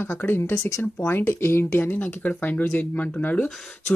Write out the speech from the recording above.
నాకు అక్కడ intersection point ఏంటి అని నాకు ఇక్కడ ఫైండ్ అవుట్ చేయమంటున్నాడు.